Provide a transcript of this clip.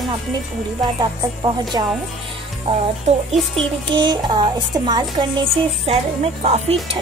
अपनी पूरी बात आप तक पहुंचाऊं। तो इस तेल के इस्तेमाल करने से सर में काफ़ी।